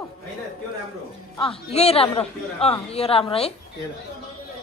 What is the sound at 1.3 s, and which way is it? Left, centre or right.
A woman's voice, centre.